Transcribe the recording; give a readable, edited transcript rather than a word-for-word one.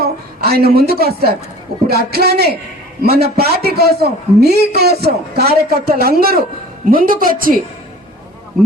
ఆయన ముందుకు వస్తారు. ఇప్పుడు అట్లానే మన పార్టీ కోసం, మీకోసం కార్యకర్తలందరూ ముందుకొచ్చి.